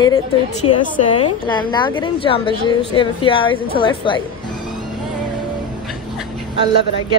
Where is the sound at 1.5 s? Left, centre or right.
Centre.